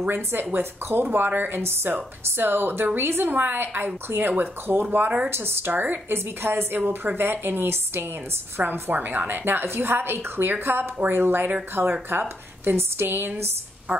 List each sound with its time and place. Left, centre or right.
0.0 s speech: right
5.7 s a woman's voice: right
6.0 s a woman's voice: right
11.8 s speech: right
12.1 s speech: right